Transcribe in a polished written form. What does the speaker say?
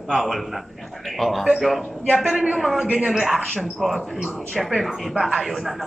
Bawal na. Oo. Yeah, pero yung mga ganyan reaction ko, yung, syempre, yung iba ayaw na.